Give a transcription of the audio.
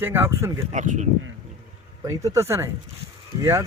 शेंगा आकसून घेते. आकसून. पण इथं तसं नाही. या.